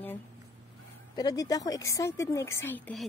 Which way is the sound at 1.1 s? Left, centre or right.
Centre.